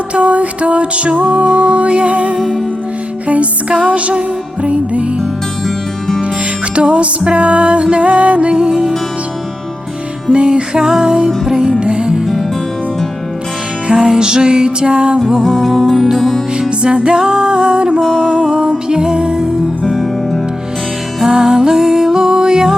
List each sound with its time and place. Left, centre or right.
0.1 s music: right
5.6 s music: centre
6.7 s music: right
10.3 s music: right
13.8 s music: right
14.1 s music: right
15.4 s music: centre
16.8 s music: right
18.0 s music: centre
18.3 s music: centre
19.9 s music: centre
21.4 s music: right